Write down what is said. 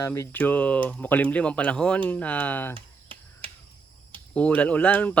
Medyo makulimlim ang panahon, ulan-ulan.